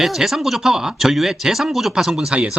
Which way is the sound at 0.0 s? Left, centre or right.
Centre.